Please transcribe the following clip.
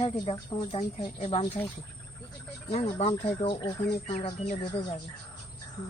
সাইডে দাও, তোমার ডান সাইড, বাম সাইডে। না না, বাম সাইডে, ওখানে কাঁকড়া ধরলে বেঁধে যাবে।